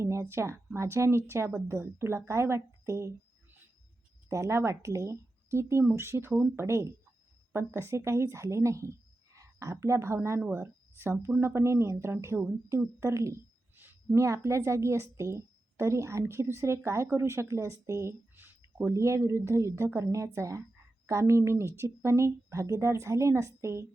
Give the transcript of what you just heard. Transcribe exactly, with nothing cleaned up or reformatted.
घेण्याच्या माझ्या निश्चयाबद्दल तुला काय वाटते? त्याला वाटले की ती मूर्छित होऊन पडेल, पण तसे काही झाले नाही. आपल्या भावनांवर संपूर्णपणे नियंत्रण ठेवून ती उत्तरली, मी आपल्या जागी असते तरी आणखी दुसरे काय करू शकले असते? कोलियाविरुद्ध युद्ध करण्याच्या कामी मी निश्चितपणे भागीदार झाले नसते.